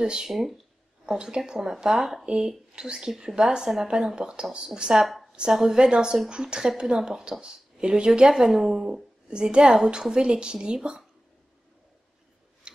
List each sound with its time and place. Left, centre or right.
0.0 s a woman's voice: centre
0.3 s speech: centre
1.0 s a woman's voice: centre
2.2 s a woman's voice: centre
5.0 s a sound: centre
5.3 s a woman's voice: centre
12.7 s a sound: centre